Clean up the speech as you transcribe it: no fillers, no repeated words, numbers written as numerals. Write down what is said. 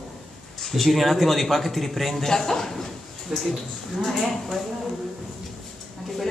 Ti giri un attimo di qua che ti riprende. Certo. Perché No, è quello. Anche quello.